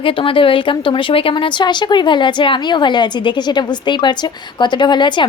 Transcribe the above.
তোমাদের welcome. তোমরা সবাই কেমন আছো? আশা করি ভালো আছো। আমিও ভালো আছি, দেখে সেটা বুঝতেই পারছো কতটা ভালো আছি।